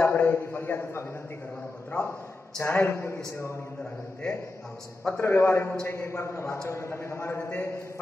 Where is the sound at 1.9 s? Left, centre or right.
Centre.